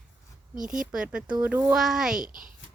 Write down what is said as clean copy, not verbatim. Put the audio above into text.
มีที่เปิดประตูด้วย